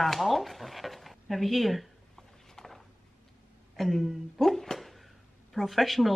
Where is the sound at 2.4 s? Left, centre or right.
Centre.